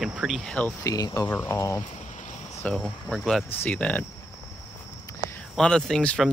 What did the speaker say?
Pretty healthy overall, so we're glad to see that. A lot of things from